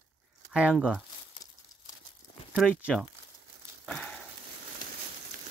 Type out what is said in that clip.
하얀 거 들어있죠?